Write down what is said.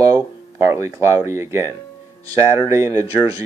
Low, partly cloudy again. Saturday in the Jersey